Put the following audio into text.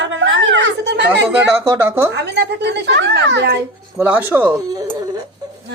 আমি রয়েছি তোর। ডাকো ডাকো ডাকো। আমি না থাকলে না সেদিন মারবে, আয়। বলো আসো।